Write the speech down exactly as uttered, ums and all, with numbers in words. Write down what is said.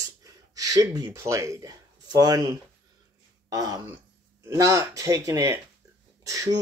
Should be played. Fun, um, not taking it too